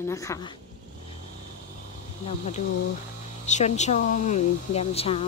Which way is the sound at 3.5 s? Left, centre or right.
Left.